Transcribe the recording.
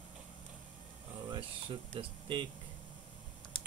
Alright, shoot the stick.